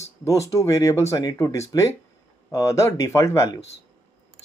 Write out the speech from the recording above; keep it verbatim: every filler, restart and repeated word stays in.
Those two variables I need to display, uh, the default values.